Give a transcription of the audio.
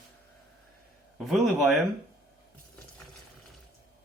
Виливаємо.